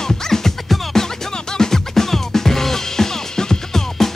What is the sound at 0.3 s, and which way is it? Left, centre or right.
Music, centre.